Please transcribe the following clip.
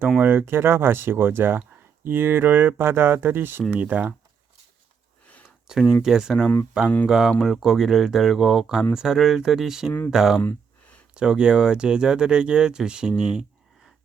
활동을 결합하시고자 이를 받아들이십니다. 주님께서는 빵과 물고기를 들고 감사를 드리신 다음 쪼개어 제자들에게 주시니.